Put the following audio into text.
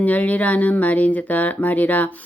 열리라는 말이라.